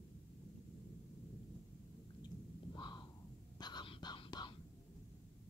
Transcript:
Whoa. Boom, boom, boom.